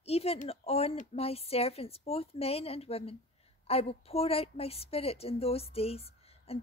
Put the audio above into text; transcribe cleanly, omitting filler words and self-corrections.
Even on my servants, both men and women, I will pour out my spirit in those days, and